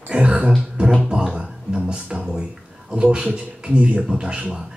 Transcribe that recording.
Эхо пропало на мостовой. Лошадь к Неве подошла.